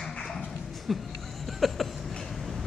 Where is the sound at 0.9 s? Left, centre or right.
Centre.